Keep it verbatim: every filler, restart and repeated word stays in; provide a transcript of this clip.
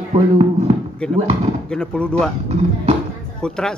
Puluh dua. Genep puluh dua. Putra.